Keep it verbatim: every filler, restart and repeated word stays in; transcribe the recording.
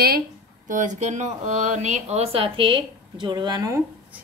તો અજગરનો અ ને અ સાથે જોડવાનું.